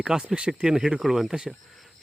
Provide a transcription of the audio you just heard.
Cosmic ಶಕ್ತಿಯನ್ನು ಹಿಡ್ಕೊಳ್ಳುವಂಥ.